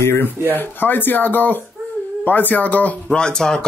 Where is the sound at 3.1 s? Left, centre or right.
Centre.